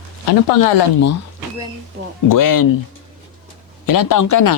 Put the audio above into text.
Anong pangalan mo? Gwen po. Gwen. Ilang taon ka na?